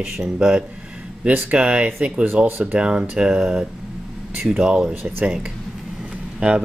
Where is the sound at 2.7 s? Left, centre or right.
Centre.